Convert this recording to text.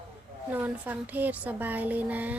นอนฟังเทศน์สบายเลยนะ